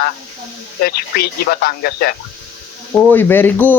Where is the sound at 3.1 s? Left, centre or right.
Centre.